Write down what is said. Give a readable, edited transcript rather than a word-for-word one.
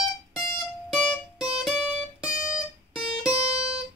(no speech)